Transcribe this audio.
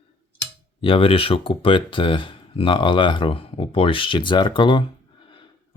Я вирішив купити на Allegro у Польщі дзеркало.